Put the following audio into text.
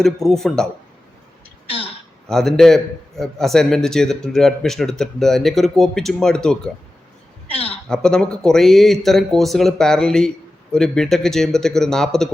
ഒരു പ്രൂഫ് ഉണ്ടാവും. അതിന്റെ അസൈൻമെൻറ്റ് ചെയ്തിട്ടുണ്ട്, അഡ്മിഷൻ എടുത്തിട്ടുണ്ട്, അതിന്റെയൊക്കെ ഒരു കോപ്പി ചുമ്മാ എടുത്ത് വെക്കുക. അപ്പം നമുക്ക് കുറേ ഇത്തരം കോഴ്സുകൾ പാരലലി ഒരു ബിടെക് ചെയ്യുമ്പോഴത്തേക്ക് ഒരു 40.